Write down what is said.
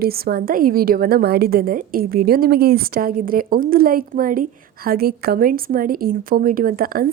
ತೋರಿಸುವ ಅಂತ ಈ ವಿಡಿಯೋವನ್ನು ಮಾಡಿದ್ದೇನೆ. ಈ ವಿಡಿಯೋ ನಿಮಗೆ ಇಷ್ಟ ಆಗಿದ್ದರೆ ಒಂದು ಲೈಕ್ ಮಾಡಿ, ಹಾಗೆ ಕಮೆಂಟ್ಸ್ ಮಾಡಿ, ಇನ್ಫಾರ್ಮೇಟಿವ್ ಅಂತ.